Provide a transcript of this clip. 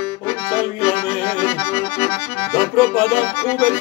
Ostavila me da propadam u.